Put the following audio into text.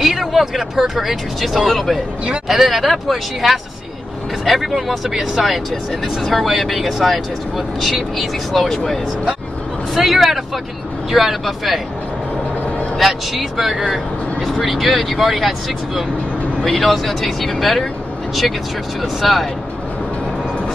Either one's gonna perk her interest just a little bit. And then at that point, she has to see it. Because everyone wants to be a scientist, and this is her way of being a scientist with cheap, easy, slowish ways. Say you're at a buffet. That cheeseburger is pretty good. You've already had 6 of them, but you know it's gonna taste even better? The chicken strips to the side.